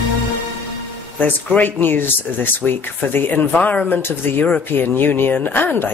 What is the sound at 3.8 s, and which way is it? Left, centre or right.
Speech, left.